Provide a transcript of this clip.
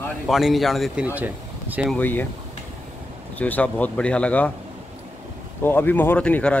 पानी नहीं जाने देती नीचे, सेम वही है। जो साहब बहुत बढ़िया लगा। तो अभी मुहूर्त नहीं करा।